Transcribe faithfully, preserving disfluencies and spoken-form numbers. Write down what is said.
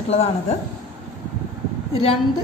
ഉള്ളതാണിത്. രണ്ട്.